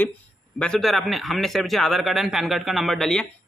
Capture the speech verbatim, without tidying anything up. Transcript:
बस उधर आपने हमने सिर्फ Aadhaar card and PAN card का नंबर डालिए।